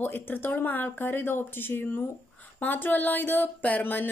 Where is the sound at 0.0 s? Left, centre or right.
Left.